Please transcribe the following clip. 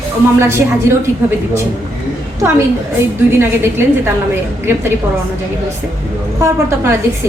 ও মামলার সে হাজিরাও ঠিকভাবে দিচ্ছিল না। তো আমি এই 2 দিন আগে দেখলেন যে তার নামে গ্রেপ্তারি পরোয়ানা জারি হয়েছে। হওয়ার পর তো আপনারা দেখছেন।